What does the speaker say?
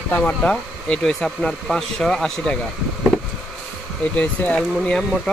তামারটা এটা হচ্ছে আপনার 580 টাকা। এটা হচ্ছে অ্যালুমিনিয়াম মোটর।